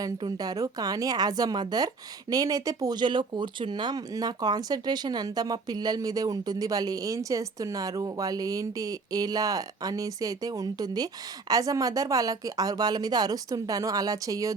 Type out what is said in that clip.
అంటుంటారు. కానీ as a mother నేనైతే పూజలో కూర్చున్నా. నా కాన్సంట్రేషన్ అంతా మా పిల్లల మీదే ఉంటుంది. వాళ్ళు ఏం చేస్తున్నారు? వాళ్ళు ఏంటి? ఎలా అనేసి అయితే ఉంటుంది. As a mother వాళ్ళ మీద అరుస్తుంటాను. అలా చెయ్యొద్దు.